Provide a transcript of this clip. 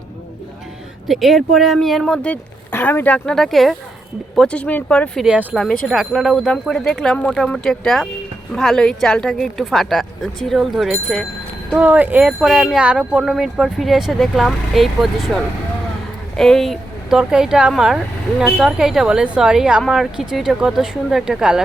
তো এরপরে আমি এর মধ্যে আমি ঢাকনাটাকে 25 মিনিট পরে ফিরে আসলাম। এসে ঢাকনাটা উদাম করে দেখলাম মোটামুটি একটা ভালোই চালটাকে একটু ফাটা চিরল ধরেছে। তো এরপরে আমি আরও 15 মিনিট পর ফিরে এসে দেখলাম এই পজিশন। এই তরকারিটা আমার, তরকারিটা বলে সরি, আমার খিচুড়িটা কত সুন্দর একটা কালার।